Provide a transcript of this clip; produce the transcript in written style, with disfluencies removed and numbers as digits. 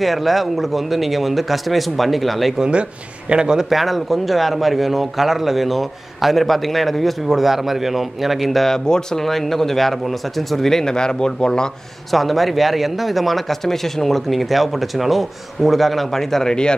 ஏரில் உங்களுக்கு வந்து நீங்கள் வந்து கஸ்டமைஸும் பண்ணிக்கலாம். லைக் வந்து எனக்கு வந்து பேனல் கொஞ்சம் வேறு மாதிரி வேணும், கலரில் வேணும். அதுமாதிரி பார்த்தீங்கன்னா எனக்கு யூஎஸ்பி போர்டு வேறு மாதிரி வேணும், எனக்கு இந்த போர்ட்ஸ்லாம் இன்னும் கொஞ்சம் வேறு போடணும், சச்சின் சுருதியில் இன்னும் வேறு போர்டு போடலாம். ஸோ அந்த மாதிரி வேறு எந்த விதமான கஸ்டமைசேஷன் உங்களுக்கு நீங்கள் தேவைப்பட்டுச்சுனாலும் உங்களுக்காக நாங்கள் பண்ணித்தர ரெடியாக.